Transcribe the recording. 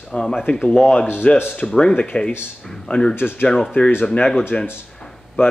I think the law exists to bring the case under just general theories of negligence. But